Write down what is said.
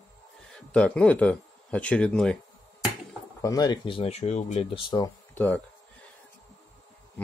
Так, ну это очередной фонарик, не знаю, что я его, блядь, достал. Так.